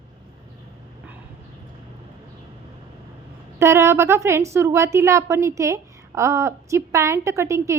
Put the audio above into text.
तर बघा फ्रेंड्स, सुरुवातीला आपण इथे जी पॅन्ट कटिंग केली.